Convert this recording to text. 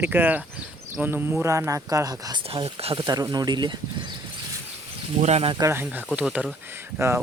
ಒಂದು ಮೂರ ನಾಲ್ಕು ಕಾಳು ಹಾಕ್ತಾರೆ ನೋಡಿ ಇಲ್ಲಿ. ಮೂರ ನಾಲ್ಕು ಕಾಳು ಹಂಗೆ ಹಾಕೋತ ಹೋಗ್ತಾರೆ.